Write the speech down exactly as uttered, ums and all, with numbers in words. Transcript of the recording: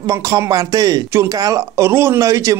បង្ខំបានទេ។ ជួនកាលរស់នៅជា